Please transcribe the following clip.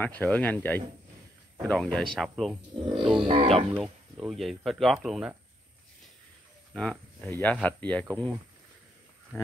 Mát sữa nha anh chị. Cái đòn dài sọc luôn, đuôi một chùm luôn, đuôi gì phết gót luôn đó. Đó, thì giá thịt về cũng.